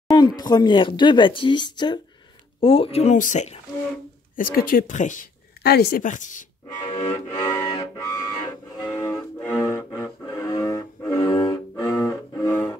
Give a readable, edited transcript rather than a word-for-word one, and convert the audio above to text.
Grande première de Baptiste au violoncelle. Est-ce que tu es prêt? Allez, c'est parti.